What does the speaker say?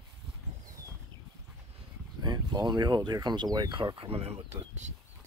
Yeah, lo and behold, here comes a white car coming in with the